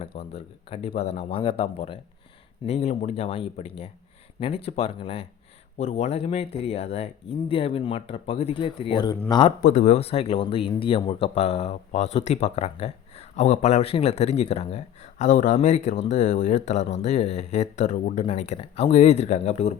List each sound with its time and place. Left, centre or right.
0.2 s speech: left
9.6 s speech: left